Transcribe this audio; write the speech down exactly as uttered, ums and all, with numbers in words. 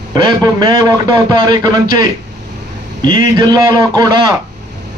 రేపు మే ఒకటో తారీఖు నుంచి ఈ జిల్లాలో కూడా.